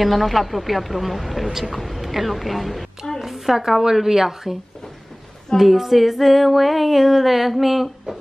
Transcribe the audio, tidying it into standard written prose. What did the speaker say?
Haciéndonos la propia promo, pero chico, es lo que hay. Se acabó el viaje. This is the way you left me.